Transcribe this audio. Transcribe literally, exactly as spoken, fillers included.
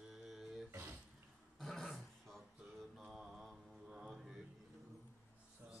Satnam Waheguru.